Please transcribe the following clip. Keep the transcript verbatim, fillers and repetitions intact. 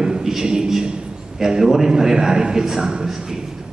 Dice Nietzsche, e allora imparerai che il sangue è spirito.